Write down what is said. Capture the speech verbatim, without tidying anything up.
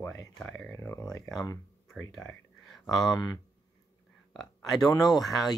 Way tired. Like, I'm pretty tired. Um, I don't know how.